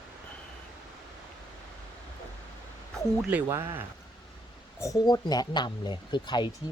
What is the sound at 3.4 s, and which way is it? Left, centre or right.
Speech, right.